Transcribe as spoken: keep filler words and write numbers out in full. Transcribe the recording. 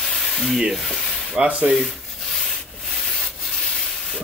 Yeah. I say.